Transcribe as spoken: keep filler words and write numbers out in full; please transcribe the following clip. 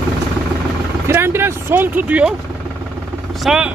Fren biraz sol tutuyor. Sağ.